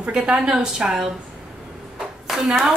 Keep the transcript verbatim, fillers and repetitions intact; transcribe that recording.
Forget that nose, child. So now